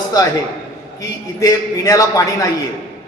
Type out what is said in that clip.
आहे की इथे पिण्याला पाणी नाही आहे.